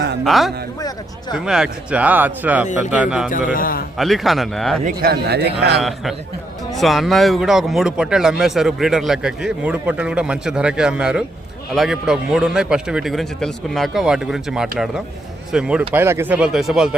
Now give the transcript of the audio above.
ఆ? అచ్చా, పెద్ద ఆయన అందరూ అలీ ఖాన్ అన్న. అలీ ఖాన్, అలీ ఖాన్. సో అన్నయ్య కూడా ఒక మూడు పొట్టేళ్ళు అమ్మేశారు బ్రీడర్ లెక్కకి. మూడు పొట్టేళ్ళు కూడా మంచి ధరకే అమ్మారు. అలాగే ఇప్పుడు ఒక మూడు ఉన్నాయి. ఫస్ట్ వీటి గురించి తెలుసుకున్నాక వాటి గురించి మాట్లాడదాం. సో ఈ మూడు పైలా కిసే బోల్తా, ఇసే బోల్తా.